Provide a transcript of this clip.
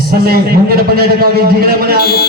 ಮುಂದಿನ ಪಂದ್ಯಾಟಕ್ಕಾಗಿ ಜಿಗಳೆ ಮನೆ ಹಾಗೂ.